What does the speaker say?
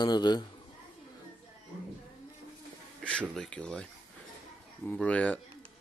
Kanadı. Şuradaki olay. Buraya.